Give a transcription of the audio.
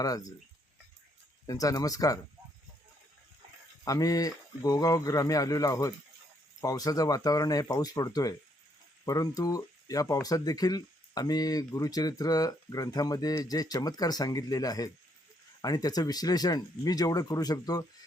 महाराज यांचा नमस्कार. आम्ही गोगाव ग्रामी आलेलो आहोत. पावसाचं वातावरण आहे, पाऊस पडतोय, परंतु या पावसात देखील आम्ही गुरुचरित्र ग्रंथामध्ये जे चमत्कार सांगितलेले आहेत आणि त्याचं विश्लेषण मी जेवढं करू शकतो.